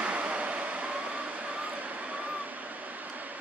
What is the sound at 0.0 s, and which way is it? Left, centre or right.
Vehicle, right.